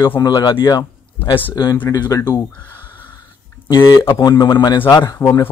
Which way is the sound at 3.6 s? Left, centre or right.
Left.